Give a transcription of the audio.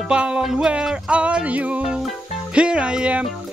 Balloon, where are you? Here I am.